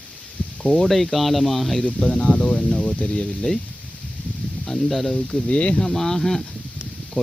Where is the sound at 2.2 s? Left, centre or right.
Left.